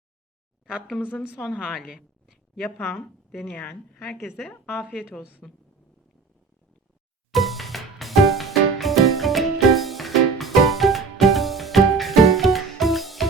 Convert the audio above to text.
Tatlımızın son hali. Yapan, deneyen herkese afiyet olsun.